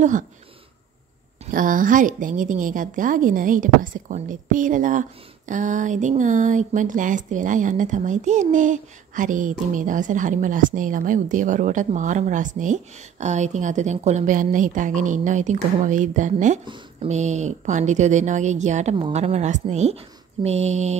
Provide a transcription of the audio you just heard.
පුළුවන්. හරි. දැන් ඉතින් ඒකත් ගාගෙන ඊට පස්සේ කොණ්ඩෙත් පීරලා ඉතින් ඉක්මනට ලෑස්ති වෙලා යන්න තමයි තියෙන්නේ. හරි. ඉතින් මේ දවස්වල හරිම රස්නේ ළමයි. උදේ වරුවටත් මාරම රස්නේ. ඉතින් අද දැන් කොළඹ යන්න හිතාගෙන ඉන්නවා. ඉතින් කොහොම වෙයිද දන්නේ මේ පණ්ඩිතයෝ දෙන්නා වගේ ගියාට මාරම රස්නේ. මේ.